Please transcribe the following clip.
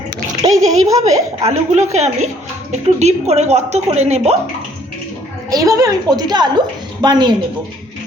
এই যে এইভাবে আলুগুলোকে আমি একটু ডিপ করে গর্ত করে নেব। এইভাবে আমি প্রতিটা আলু বানিয়ে নেব।